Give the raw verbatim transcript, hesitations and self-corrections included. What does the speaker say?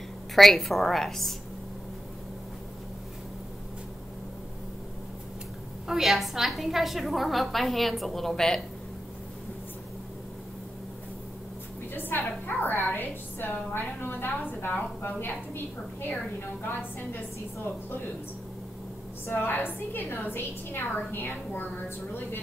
Pray for us. Oh yes, and I think I should warm up my hands a little bit. We just had a power outage, so I don't know what that was about, but we have to be prepared. You know, God sends us these little clues. So I was thinking those eighteen hour hand warmers are really good.